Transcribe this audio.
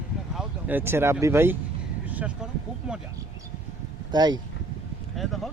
হচ্ছে রাব্বি ভাই। বিশ্বাস করো, খুব মজা। তাই? দেখো।